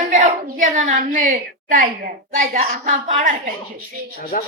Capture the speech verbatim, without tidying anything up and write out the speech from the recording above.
তাই তাই যা পাড়ার খাই।